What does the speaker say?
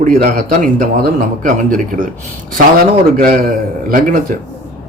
கூடியதாகத்தான் இந்த மாதம் நமக்கு அமைந்திருக்கிறது. சாதாரண ஒரு லக்னத்தை.